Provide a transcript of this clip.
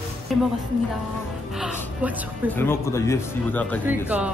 잘 먹었습니다. 와, 잘 먹고 나 UFC보다 아까 그러니까.